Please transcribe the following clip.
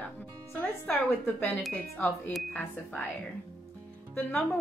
So let's start with the benefits of a pacifier. The number